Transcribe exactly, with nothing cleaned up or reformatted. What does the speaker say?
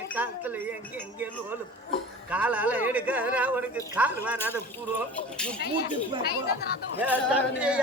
காலத்துல எங்க எங்க லோலு காலால எடுக்காதடா, உனக்கு கால் வராத பூர்வம். ஏ தம்பி.